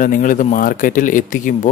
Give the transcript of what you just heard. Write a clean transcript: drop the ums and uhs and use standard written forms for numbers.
നിങ്ങളിത് മാർക്കറ്റിൽ എത്തിക്കുമ്പോൾ.